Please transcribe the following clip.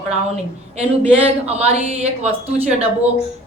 પકડાવો નહીં. એનું બેગ, અમારી એક વસ્તુ છે, ડબ્બો.